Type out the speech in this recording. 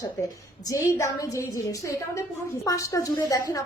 সাথে যেই দামে যেই জিনিস। তো এটা আমাদের পুরো পাশটা জুড়ে দেখেন।